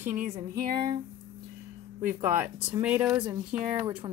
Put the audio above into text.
Zucchinis in here. We've got tomatoes in here. Which one